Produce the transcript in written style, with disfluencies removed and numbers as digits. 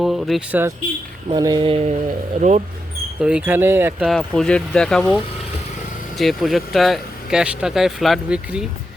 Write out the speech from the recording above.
রিক্সা মানে রোড। তো এখানে একটা প্রজেক্ট দেখাবো, যে প্রজেক্টটা ক্যাশ টাকায় ফ্ল্যাট বিক্রি।